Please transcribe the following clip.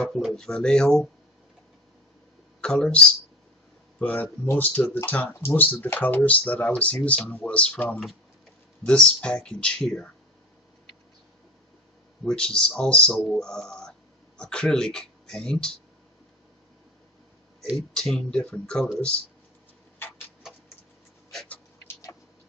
Couple of Vallejo colors, but most of the time, most of the colors that I was using was from this package here, which is also acrylic paint, 18 different colors.